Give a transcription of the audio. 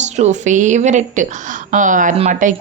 Favourite అనమాట.